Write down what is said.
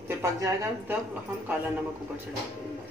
फिर पक जाएगा तब हम काला नमक ऊपर से डाल देंगे।